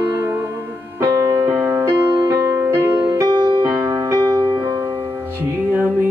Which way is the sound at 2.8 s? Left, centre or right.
Right.